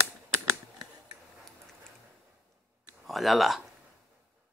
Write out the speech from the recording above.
Olha lá.